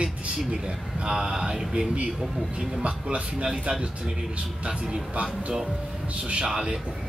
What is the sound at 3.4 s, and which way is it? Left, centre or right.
Speech, right.